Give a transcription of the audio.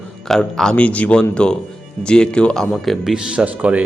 কারণ আমি জীবন্ত, যে কেউ আমাকে বিশ্বাস করে।